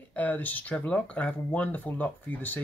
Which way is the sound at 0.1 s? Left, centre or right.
Centre.